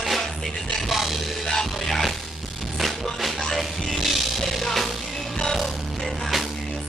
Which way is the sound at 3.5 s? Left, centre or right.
Centre.